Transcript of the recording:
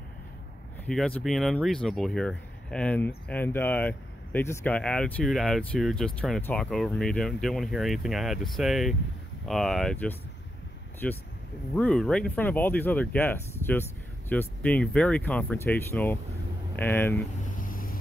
You guys are being unreasonable here. And they just got attitude, attitude, just trying to talk over me. Didn't want to hear anything I had to say. Just rude right in front of all these other guests. Just being very confrontational. And